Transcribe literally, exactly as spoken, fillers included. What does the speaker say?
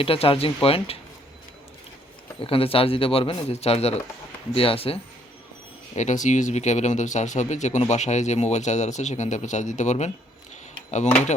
এটা charging point, এখান থেকে চার্জ দিতে পারবেন। এই যে চার্জার দেওয়া আছে, এটা হচ্ছে ইউএসবি কেবলের মধ্যে চার্জ হবে। যে কোনো বাসায় যে মোবাইল চার্জার আছে সেখান থেকে আপনি চার্জ দিতে পারবেন। এবং এটা।